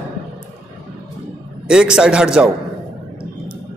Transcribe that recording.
एक साइड हट जाओ।